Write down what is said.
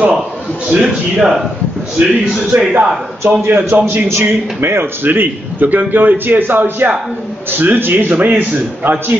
磁极的磁力是最大的，中间的中性区没有磁力，就跟各位介绍一下磁极什么意思啊？记。